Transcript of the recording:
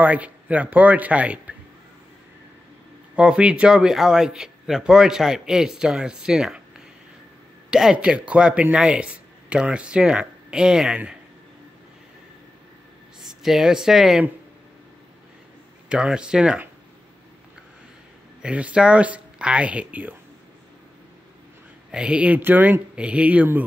Like the prototype. Or VW, I like the prototype is John Cena. That's the crappy nice John Cena and stay the same John Cena. If it Styles, I hate you. I hate you doing, I hate your move.